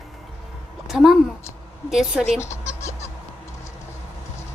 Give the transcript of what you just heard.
Tamam mı? Diye sorayım.